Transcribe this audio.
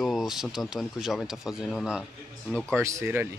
O Santo Antônio que o jovem tá fazendo no Corsair ali.